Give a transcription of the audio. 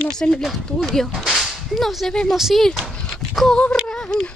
En el estudio. Nos debemos ir. ¡Corran!